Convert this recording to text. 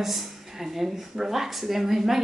And then relax with Emily and Maggie.